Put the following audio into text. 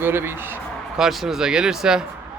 Böyle bir iş karşınıza gelirse.